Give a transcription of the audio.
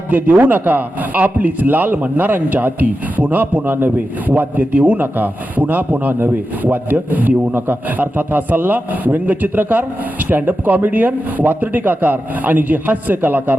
देऊ नका. आपलीच लाल म्हणणाऱ्यांच्या हाती पुन्हा पुन्हा नवे वाद्य देऊ नका, पुन्हा पुन्हा नवे वाद्य देऊ नका. अर्थात हा सल्ला व्यंगचित्रकार, stand up comedian, वात्रटिकाकार आणि जे हास्य कलाकार.